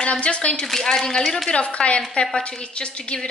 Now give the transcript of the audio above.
And I'm just going to be adding a little bit of cayenne pepper to it just to give it